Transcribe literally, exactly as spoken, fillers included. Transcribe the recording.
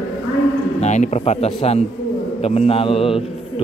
Nah, ini perbatasan Terminal.